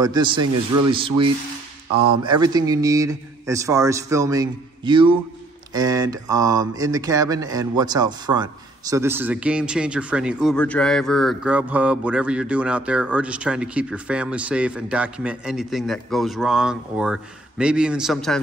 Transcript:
But this thing is really sweet. Everything you need as far as filming you and in the cabin and what's out front. So this is a game changer for any Uber driver, Grubhub, whatever you're doing out there, or just trying to keep your family safe and document anything that goes wrong, or maybe even sometimes.